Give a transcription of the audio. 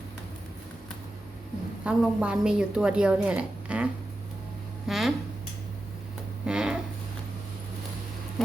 ทั้งโรงพยาบาลมีอยู่ตัวเดียวเนี่ยแหละฮะ ฮะ ฮะ